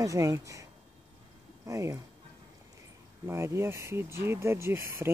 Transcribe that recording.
Gente? Aí, ó. Maria Fedida de frente.